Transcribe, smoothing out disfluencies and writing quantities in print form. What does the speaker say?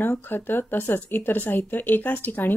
खतं तसंच इतर साहित्य एकाच ठिकाणी.